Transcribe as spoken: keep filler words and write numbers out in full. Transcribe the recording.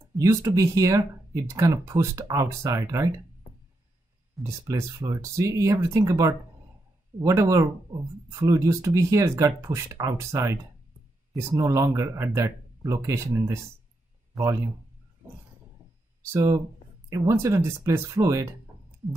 Used to be here, it kind of pushed outside, right? Displaced fluid. So you have to think about whatever fluid used to be here has got pushed outside. It's no longer at that location in this volume. So once you displaced fluid,